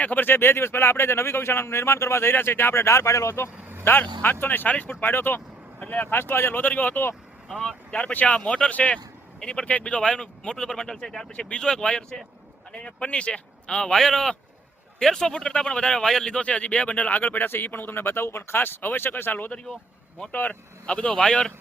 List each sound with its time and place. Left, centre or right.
0.0 s speech: left
3.8 s speech: left
5.8 s speech: left
6.1 s speech: left
7.6 s a man's voice: centre
7.9 s a man's voice: left; by 11.3 s centre
11.3 s a man's voice: centre